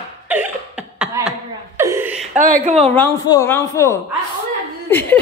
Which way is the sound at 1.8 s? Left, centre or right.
Centre.